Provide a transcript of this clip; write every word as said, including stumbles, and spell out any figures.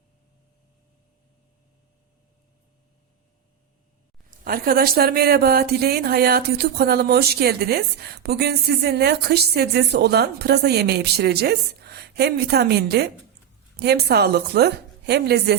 Arkadaşlar merhaba, Dilek'in Hayatı YouTube kanalıma hoş geldiniz. Bugün sizinle kış sebzesi olan pırasa yemeği pişireceğiz. Hem vitaminli, hem sağlıklı, hem lezzetli.